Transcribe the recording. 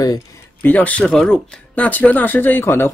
比较适合入。那奇德大师这一款的。